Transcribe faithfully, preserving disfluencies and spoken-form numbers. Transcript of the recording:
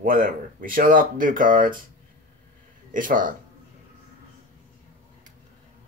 Whatever. We showed off the new cards. It's fine.